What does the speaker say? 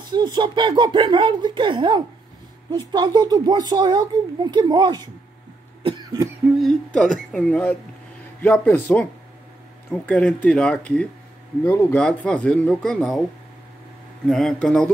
O senhor pegou primeiro do que eu. Os produtos bons só eu que mostro. Eita, danado. Já pensou? Estão querendo tirar aqui o meu lugar de fazer no meu canal, né? Canal do